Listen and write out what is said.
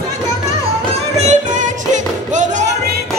Olórí méjì, olórí.